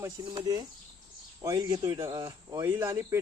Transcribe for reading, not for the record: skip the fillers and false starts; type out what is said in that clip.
मशीनमध्ये ऑइल घेतोय, ऑइल आणि.